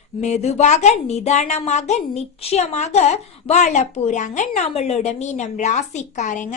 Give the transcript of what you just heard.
மெதுவாக நிதானமாக நிச்சயமாக வாழ போறாங்க நம்மளோட மீனம் ராசிக்காரங்க.